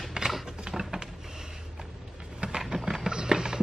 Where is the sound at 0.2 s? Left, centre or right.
Right.